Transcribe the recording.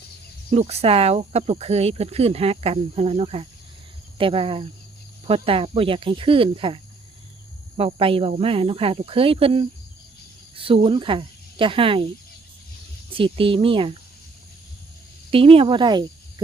ลูกสาวกับลูกเขยเพิ่นคืนหากันเพิ่นว่าเนาะค่ะ แต่ว่า พ่อตาบ่อยากให้คืนค่ะ เบาไปเบามาเนาะค่ะ ลูกเขยเพิ่น ศูนย์ค่ะ จะให้ สีตีเมีย ตีเมียบ่ได้